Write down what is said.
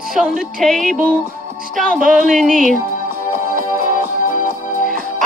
On the table, stumbling in.